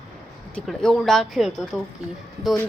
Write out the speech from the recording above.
तिकडं एवढा खेळतो तो की दोन.